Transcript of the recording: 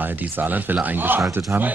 Die Saarlandwelle eingeschaltet haben.